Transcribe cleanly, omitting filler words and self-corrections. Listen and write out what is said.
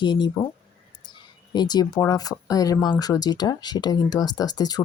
নিব। এই যে বরফের মাংস যেটা, সেটা কিন্তু আস্তে আস্তে।